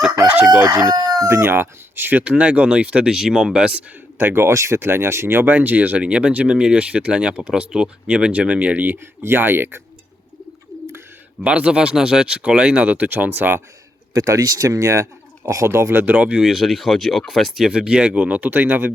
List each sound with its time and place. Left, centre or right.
0.0 s crowing: centre
0.3 s crowing: centre
0.6 s speech: right
1.5 s speech: right
2.2 s speech: right
3.1 s speech: centre
4.2 s speech: right
9.0 s speech: right
11.4 s speech: centre
14.1 s speech: right
16.2 s speech: centre
17.7 s speech: centre